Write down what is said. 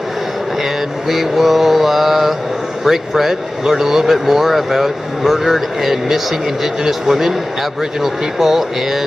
And we will break bread, learn a little bit more about murdered and missing Indigenous women, Aboriginal people, and